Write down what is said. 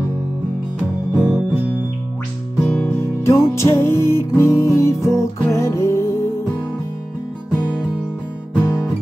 Don't take me for granted.